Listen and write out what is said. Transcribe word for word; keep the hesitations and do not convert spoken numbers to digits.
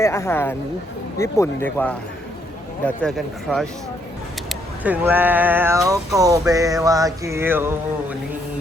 อาหารญี่ปุ่นดีกว่า เดี๋ยวเจอกันครัช ถึงแล้วโกเบวากิวนี่